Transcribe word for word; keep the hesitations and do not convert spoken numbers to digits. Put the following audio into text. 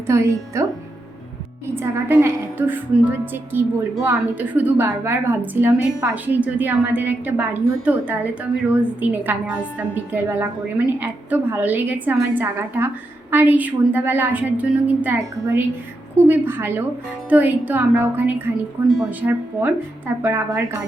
তো এই তো এই জায়গাটা না এত সুন্দর যে কি বলবো, আমি তো শুধু বারবার ভাবছিলাম এর পাশেই যদি আমাদের একটা বাড়ি হতো তাহলে তো আমি রোজ দিন এখানে আসতাম বিকেলবেলা করে। মানে এত ভালো লেগেছে আমার জায়গাটা। আর এই সন্ধ্যাবেলা আসার জন্য কিন্তু একেবারে খুবই ভালো। তো এই তো আমরা ওখানে খানিকক্ষণ বসার পর তারপর আবার গাড়ি।